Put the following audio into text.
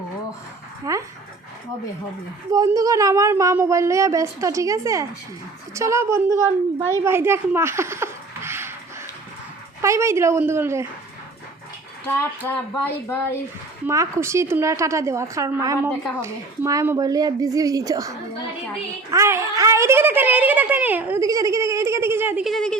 হ্যাঁ। হবে হবে। বন্ধুগণ, আমার মা মোবাইল লইয়া ব্যস্ত, ঠিক আছে? চলো বন্ধুগণ, বাই বাই। দেখ মা বাই বাই দিল বন্ধুগণ রে। Tata, bye bye. মা খুশি তোমরা টাটা দেওয়া, কারণ মা আবার দেখা হবে। মা মোবাইল লইয়া বিজি হয়ে যেত। আর এদিকে দেখতে নে, এদিকে দেখতে নে, ওদিকে যা, এদিকে এদিকে এদিকে যা, এদিকে যা, এদিকে।